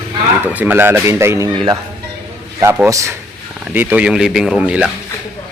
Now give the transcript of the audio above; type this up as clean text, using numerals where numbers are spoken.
Dito kasi malalagay yung dining nila. Tapos, dito yung living room nila.